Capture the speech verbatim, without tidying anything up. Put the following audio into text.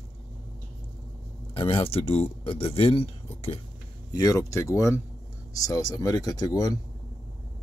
I may have to do the V I N. Okay, Europe take one, South America take one.